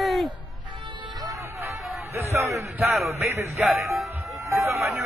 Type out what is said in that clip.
This song is entitled Baby's Got It. It's on my new